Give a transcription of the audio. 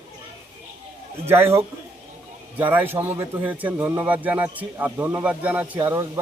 যাই হোক, যারাই সমবেত হয়েছেন ধন্যবাদ জানাচ্ছি। আর ধন্যবাদ জানাচ্ছি আরও একবার।